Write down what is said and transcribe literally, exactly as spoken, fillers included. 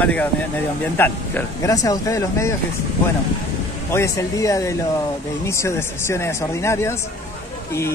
Medioambiental. Claro. Gracias a ustedes los medios, que bueno, hoy es el día de, lo, de inicio de sesiones ordinarias y